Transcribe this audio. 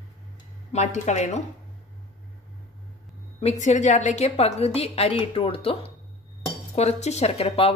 മാറ്റിക്കളയണു. മിക്സിയുടെ ജാറിലേക്ക് പകുതി അരി ഇട്ട് കൊടുത്തു. കുറച്ച് ശർക്കരപ്പാവ്.